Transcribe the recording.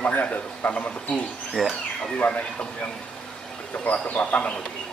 Rumahnya ada tanaman tebu, tapi warna hitam yang coklat-coklatan.